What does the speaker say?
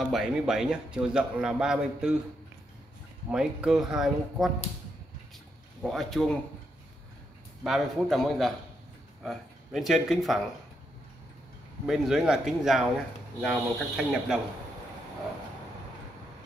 77 nhé, chiều rộng là 34, máy cơ 2 móng quát, gõ chuông 30 phút là mỗi giờ. Bên trên kính phẳng, bên dưới là kính rào nhé, rào bằng các thanh nẹp đồng. Đó.